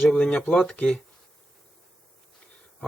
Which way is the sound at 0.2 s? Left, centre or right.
Left.